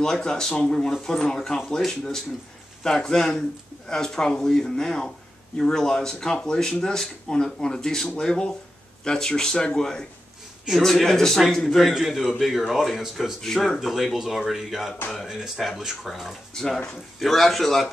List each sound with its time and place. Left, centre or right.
0.0 s speech: centre
2.8 s speech: centre
16.5 s speech: centre